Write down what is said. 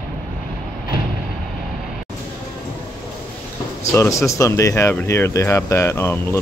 So the system they have it here, they have that